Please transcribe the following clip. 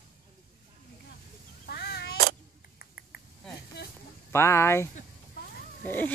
Bye.